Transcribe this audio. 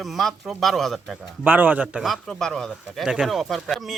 মাত্র 12,000 টাকা। 12,000 টাকা। মাত্র 12,000 টাকা। দেখেন। একেবারে অফার।